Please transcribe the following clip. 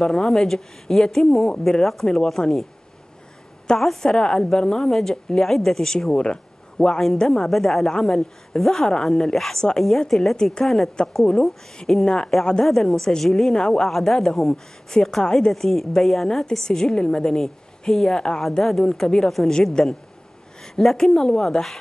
البرنامج يتم بالرقم الوطني. تعثر البرنامج لعدة شهور، وعندما بدأ العمل ظهر أن الإحصائيات التي كانت تقول إن إعداد المسجلين أو أعدادهم في قاعدة بيانات السجل المدني هي أعداد كبيرة جدا، لكن الواضح.